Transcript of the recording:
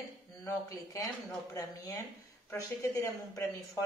No cliquem, no premiem, però sí que tirem un premi fora.